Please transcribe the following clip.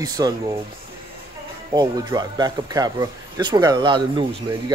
Sunrobe, all-wheel drive, backup camera. This one got a lot of news, man. You